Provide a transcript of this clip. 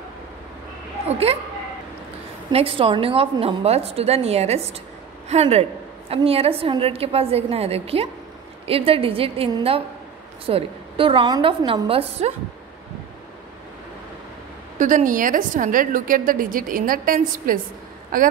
Okay, next rounding off numbers to the nearest 100। अब nearest 100 के पास देखना है। देखिए, if the digit in the sorry to round off numbers to the nearest 100, look at the digit in the tens place. अगर